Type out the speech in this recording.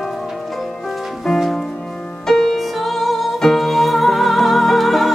So.